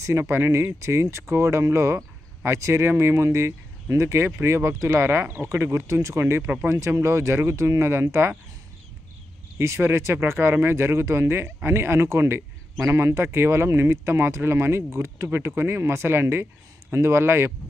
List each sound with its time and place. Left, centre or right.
0.2 s speech: right
6.4 s speech: right
6.7 s speech: right
9.6 s speech: right